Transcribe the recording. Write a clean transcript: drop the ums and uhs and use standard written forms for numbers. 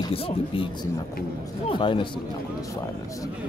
Biggest of the bigs in Nakuru, the finest of Nakuru's finest.